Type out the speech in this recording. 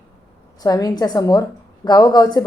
स्वामींच्या समोर गावोगावचे.